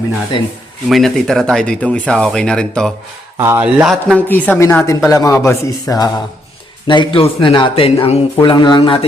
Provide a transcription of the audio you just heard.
Natin. May natitira tayo dito, yung isa okay na rin to. Lahat ng kisame natin pala, mga boss, is na-close na natin. Ang kulang na lang natin.